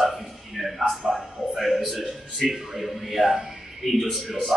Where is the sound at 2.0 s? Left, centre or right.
Centre.